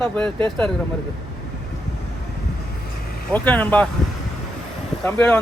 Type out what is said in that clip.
டேஸ்ட்டாக இருக்கிற மாதிரி இருக்குது. ஓகே நண்பா, தம்பியோட.